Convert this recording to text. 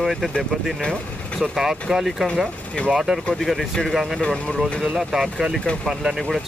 అయితే దెబ్బతిన్నాయో సో తాత్కాలికంగా ఈ వాటర్ కొద్దిగా రిసీడ్ కాగానే 2-3 రోజులలో తాత్కాలిక పనులన్నీ కూడా.